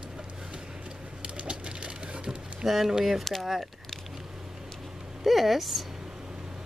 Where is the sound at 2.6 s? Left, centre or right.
Centre.